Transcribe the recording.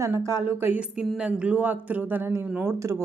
ನನ್ನ ಕಾಲು ಕೈ skin glow ಆಗ್ತಿರೋದನ್ನು ನೀವು ನೋಡ್ತಿರ್ಬೋದು.